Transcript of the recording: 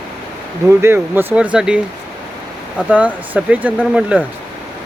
धुळदेव म्हसवडसाठी. आता सफेद चंदन म्हटलं.